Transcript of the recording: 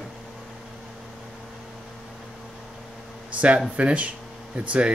Satin finish. It's a